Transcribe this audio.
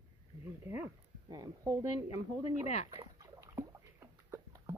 There you go. All right, I'm holding you back.